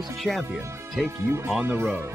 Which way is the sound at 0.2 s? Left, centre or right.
Centre.